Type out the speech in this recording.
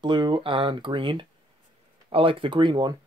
blue, and green. I like the green one.